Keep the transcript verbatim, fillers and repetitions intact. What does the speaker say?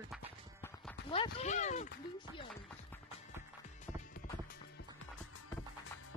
Left hand Lucio's.